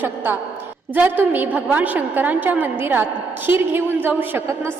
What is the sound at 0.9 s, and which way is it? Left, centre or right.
A woman's voice, right.